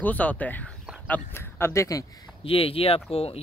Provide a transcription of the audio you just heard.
भूसा होता है। अब देखें ये आपको।